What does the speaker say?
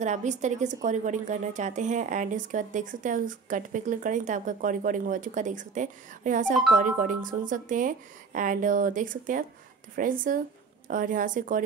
अगर आप इस तरीके से कॉल रिकॉर्डिंग करना चाहते हैं एंड इसके बाद देख सकते हैं उस कट पे क्लिक करें तो आपका कॉल रिकॉर्डिंग हो चुका, देख सकते हैं। और यहाँ से आप कॉल रिकॉर्डिंग सुन सकते हैं एंड देख सकते हैं आप। तो फ्रेंड्स और यहाँ से कॉल।